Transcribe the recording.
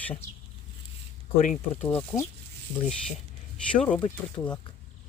Корінь портулаку ближче. Що робить портулак?